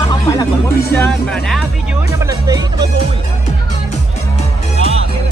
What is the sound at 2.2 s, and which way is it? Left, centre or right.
Speech, centre.